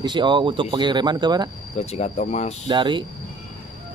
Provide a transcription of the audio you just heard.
Isi, oh, untuk pengiriman ke mana? Ke Cikatomas. Dari?